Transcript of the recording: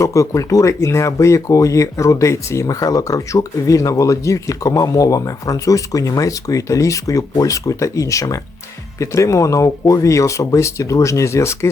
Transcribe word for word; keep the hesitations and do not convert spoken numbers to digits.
Високої культури і неабиякої ерудиції Михайло Кравчук вільно володів кількома мовами – французькою, німецькою, італійською, польською та іншими. Підтримував наукові й особисті дружні зв'язки.